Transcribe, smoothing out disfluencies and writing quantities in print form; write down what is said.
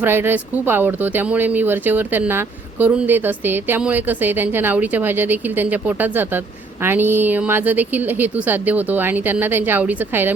Fried rice खूप आवडतो, त्यामुळे मी वरचेवर त्यांना करून देत असते. त्यामुळे कसं आहे, त्यांच्या आवडीच्या भाज्या देखील त्यांच्या पोटात जातात आणि माझं देखील हेतू साध्य होतो आणि त्यांना त्यांच्या आवडीचं खायला.